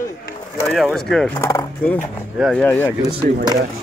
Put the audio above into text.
Yeah, what's good? Cool. Yeah. Good to see you, my guy.